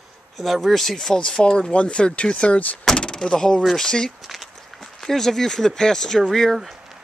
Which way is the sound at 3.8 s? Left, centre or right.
Centre.